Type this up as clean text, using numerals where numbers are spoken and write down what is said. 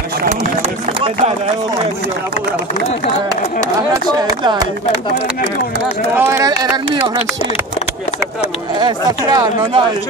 Dai, l'avevo chiesto. Ah, Francesco, dai. No, era il mio Francesco. Sta strano, dai.